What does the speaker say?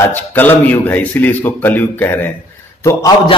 आज कलम युग है, इसीलिए इसको कलयुग कह रहे हैं। तो अब।